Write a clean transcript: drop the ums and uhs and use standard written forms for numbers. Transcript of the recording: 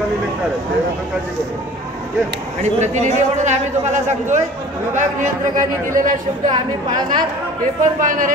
आम्ही भेटणार आहे, त्याबद्दल काळजी करू नका. ओके. आणि प्रतिनिधी म्हणून आम्ही तुम्हाला सांगतोय, विभाग नियंत्रकांनी दिलेला शब्द आम्ही पाळणार, ते पण पाळणार.